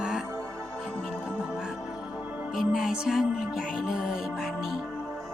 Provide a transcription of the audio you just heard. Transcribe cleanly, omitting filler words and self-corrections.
แอดมินก็บอกว่า เป็นนายช่างใหญ่เลยบานนี้